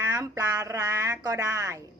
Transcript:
ำปลาร้าก็ได้